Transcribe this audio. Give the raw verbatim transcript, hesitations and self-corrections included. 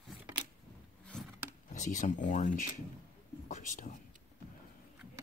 I see some orange crystal.